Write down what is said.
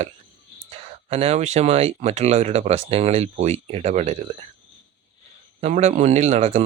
അനാവശ്യമായി മറ്റുള്ളവരുടെ പ്രശ്നങ്ങളിൽ പോയി ഇടപെടരുത്. നമ്മുടെ മുന്നിൽ നടക്കുന്ന.